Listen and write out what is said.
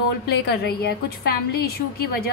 Role play कर रही है। कुछ फैमिली इशू की वजह।